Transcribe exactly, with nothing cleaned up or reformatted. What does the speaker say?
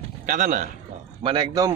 কাদা না, মানে একদম।